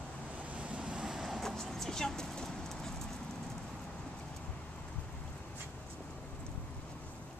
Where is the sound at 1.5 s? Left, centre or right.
Centre.